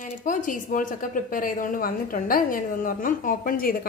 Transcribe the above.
ഞാനിപ്പോൾ cheese balls ഒക്കെ prepare ചെയ്തുകൊണ്ട് വന്നിട്ടുണ്ട്. ഞാനിതൊന്ന് ഒരെണ്ണം ഓപ്പൺ ചെയ്ത്